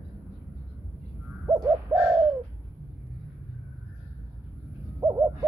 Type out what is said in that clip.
(no speech)